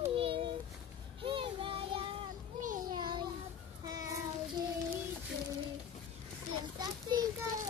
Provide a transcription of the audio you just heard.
You? Here I am, here I am, how do you do? Since I